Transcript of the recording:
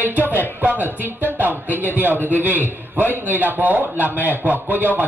Cho phép Quang Hợp xin trân trọng kính giới thiệu đến quý vị với người là bố là mẹ của cô dâu và.